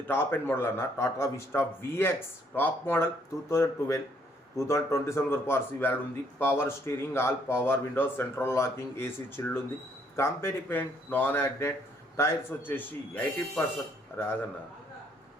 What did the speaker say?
Top end model అన్న. Tata Vista VX top model, 2012, 2027 వరకు RC valid ఉంది. Power steering, all power windows, central locking, AC chilled ఉంది. Company paint, non accident. Tyres వచ్చేసి 80%. రాదన్న.